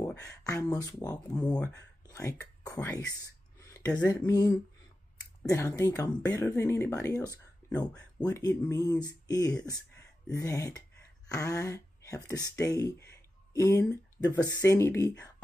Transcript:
I must walk more like Christ. Does that mean that I think I'm better than anybody else? No. What it means is that I have to stay in the vicinity.